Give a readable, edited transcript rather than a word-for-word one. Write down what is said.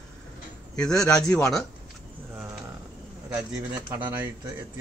ഇത് രാജീവാണ്. രാജീവിനെ കാണാനായിട്ട് എത്തിയ.